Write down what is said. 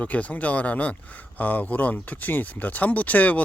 이렇게 성장을 하는 그런 특징이 있습니다. 참부채.